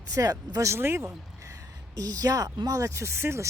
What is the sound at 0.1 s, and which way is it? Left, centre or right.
Speech, right.